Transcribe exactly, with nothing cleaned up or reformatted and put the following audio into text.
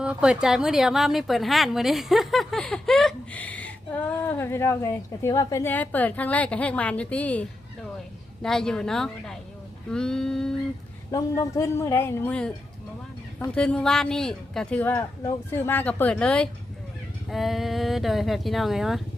เปิดใจมื้อเดียวมานี่เปิดห้านมื้อนี้ เออพี่น้องเลยก็ถือว่าเป็นยังไงเปิดครั้งแรกก็แหกมานอยู่ที่ โดย ได้อยู่เนาะ ได้อยู่นะ อืมลงลงทุนมื้อใดมื้อ เมื่อวาน ลงทุนมื้อวานนี่ก็ถือว่าลงซื้อมาก็เปิดเลย โดย เออโดยแบบพี่น้องไงเนาะ